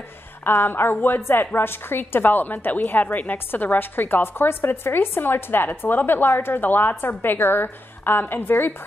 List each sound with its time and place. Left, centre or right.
0.4 s a woman's voice: left